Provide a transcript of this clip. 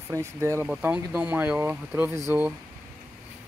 Frente dela, botar um guidão maior, retrovisor.